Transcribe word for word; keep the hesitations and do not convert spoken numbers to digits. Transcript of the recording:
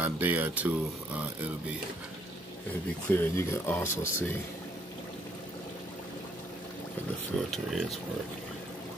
A day or two, uh, it'll be it'll be clear. You can also see that the filter is working.